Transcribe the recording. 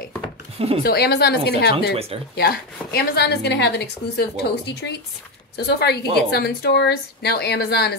So Amazon is going to have their Twister. Yeah. Amazon is going to have an exclusive Toasti Treats. So far you can get some in stores. Now Amazon is